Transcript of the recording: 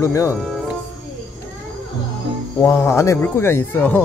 누르면 와, 안에 물고기가 있어요.